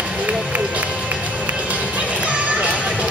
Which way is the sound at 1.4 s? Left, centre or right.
Right.